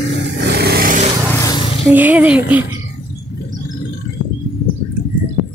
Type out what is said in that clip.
ये देखें।